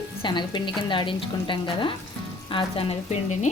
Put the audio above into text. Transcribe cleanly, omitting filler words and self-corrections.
శనగపిండి కింద ఆడించుకుంటాం కదా, ఆ శనగపిండిని.